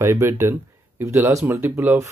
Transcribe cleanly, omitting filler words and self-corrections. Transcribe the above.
5 by 10. If the last multiple of